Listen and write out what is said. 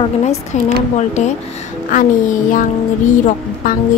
Organize khaina bolte ani yang ri rok bangwi.